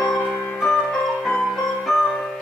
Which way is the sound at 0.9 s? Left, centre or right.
Centre.